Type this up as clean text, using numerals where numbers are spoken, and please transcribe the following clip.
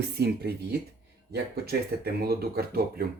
Усім привіт! Як почистити молоду картоплю?